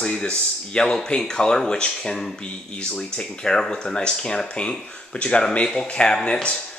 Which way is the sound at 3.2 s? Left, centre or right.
Centre.